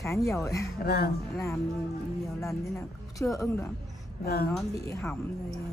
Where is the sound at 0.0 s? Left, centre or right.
Centre.